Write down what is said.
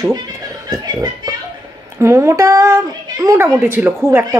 Soup. মোমোটা মোটামুটি ছিল, খুব একটা।